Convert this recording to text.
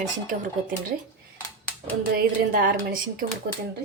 ಮೆಣಸಿನ್ಕಾಯಿ ಹುರ್ಕೋತೀನಿ ರೀ. ಒಂದು 5ರಿಂದ 6 ಮೆಣಸಿನ್ಕಾಯಿ ಹುರ್ಕೋತೀನಿ ರೀ.